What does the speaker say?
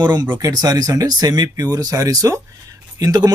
Brocade saris అండి, semi pure saris. ఇంతకు.